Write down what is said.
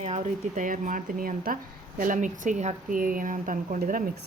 ಯಾವ ರೀತಿ ತಯಾರು ಮಾಡ್ತೀನಿ ಅಂತ ಎಲ್ಲ ಮಿಕ್ಸಿಗೆ ಹಾಕಿ ಏನೋ ಅಂತ ಅಂದ್ಕೊಂಡಿದ್ರೆ ಮಿಕ್ಸಿ.